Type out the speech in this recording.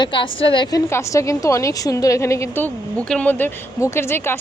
কাজটা দেখেন, কাজটা কিন্তু অনেক সুন্দর। এখানে কিন্তু বুকের মধ্যে, বুকের যে কাজ।